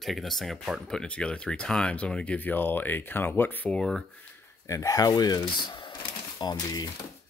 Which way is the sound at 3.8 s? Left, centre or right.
Centre.